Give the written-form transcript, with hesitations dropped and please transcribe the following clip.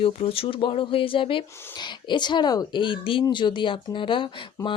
প্রচুর বড় হয়ে যাবে। এছাড়াও এই দিন যদি আপনারা মা